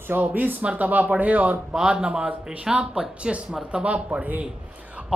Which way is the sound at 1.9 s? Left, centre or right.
Right.